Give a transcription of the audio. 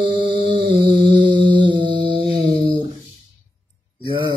يا.